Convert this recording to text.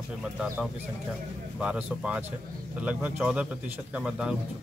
पे मतदाताओं की संख्या 1205 है, तो लगभग 14% का मतदान हो चुका।